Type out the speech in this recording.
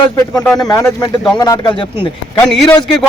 రోజు పెట్టుకుంటామని మేనేజ్మెంట్ దొంగ నాటకాలు చెప్తుంది. కానీ ఈ రోజుకి.